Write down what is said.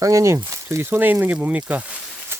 깡녀님, 저기 손에 있는 게 뭡니까?